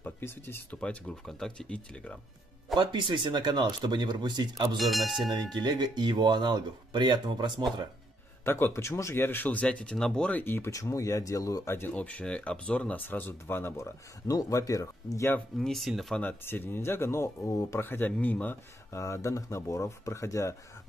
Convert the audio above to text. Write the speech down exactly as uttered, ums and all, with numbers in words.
Подписывайтесь, вступайте в группу ВКонтакте и Телеграм. Подписывайся на канал, чтобы не пропустить обзор на все новинки Лего и его аналогов. Приятного просмотра! Так вот, почему же я решил взять эти наборы и почему я делаю один общий обзор на сразу два набора? Ну, во-первых, я не сильно фанат серии Ниндзяго, но проходя мимо а, данных наборов, проходя